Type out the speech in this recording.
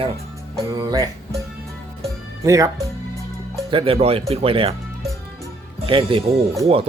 ง แหละ นี่ครับ เสร็จเรียบร้อยปิดไฟแล้ว แกงเทโพหัว